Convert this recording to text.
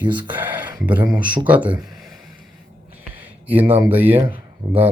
Диск беремо шукати. І нам дає в